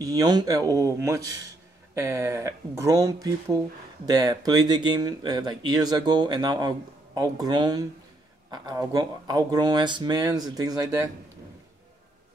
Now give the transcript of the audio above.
Young or much grown people that played the game like years ago and now are all grown ass men and things like that.